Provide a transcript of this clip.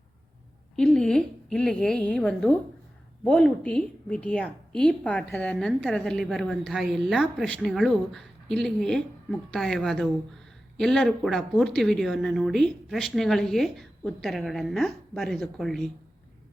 ಇಲ್ಲಿಗೆ ಈ ಒಂದು ಬೋಲ್ ಉಠಿ ಬಿಟಿಯಾ ಈ ಪಾಠದ ನಂತರದಲ್ಲಿ ಬರುವಂತಹ ಎಲ್ಲ ಪ್ರಶ್ನೆಗಳು ಇಲ್ಲಿಗೆ ಮುಕ್ತಾಯವಾದವು. ಎಲ್ಲರೂ ಕೂಡ ಪೂರ್ತಿ ವಿಡಿಯೋವನ್ನು ನೋಡಿ ಪ್ರಶ್ನೆಗಳಿಗೆ ಉತ್ತರಗಳನ್ನು ಬರೆದುಕೊಳ್ಳಿ.